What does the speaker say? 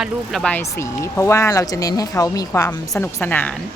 รูประบายสี เพราะว่าเราจะเน้นให้เขามีความสนุกสนาน